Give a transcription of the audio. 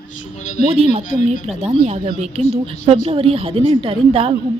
ಮೋದಿ ಮತ್ತೊಮ್ಮೆ ಪ್ರಧಾನಿಯಾಗಬೇಕೆಂದು ಫೆಬ್ರವರಿ 18ರಿಂದ.